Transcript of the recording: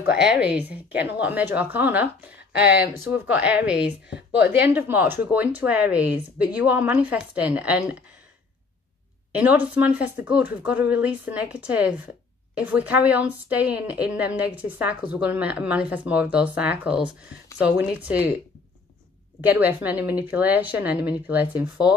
Got Aries, getting a lot of major arcana. So we've got Aries, but at the end of March we go into Aries, but you are manifesting, and in order to manifest the good, we've got to release the negative. If we carry on staying in them negative cycles, we're going to manifest more of those cycles. So we need to get away from any manipulation, any manipulating force.